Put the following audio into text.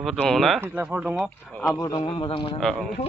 दङ ना? सिख्लाफोर दङ, आबो दङ, मोजां मोजां।